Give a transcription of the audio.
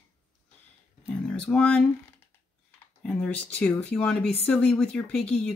And there's one, and there's two. If you want to be silly with your piggy, you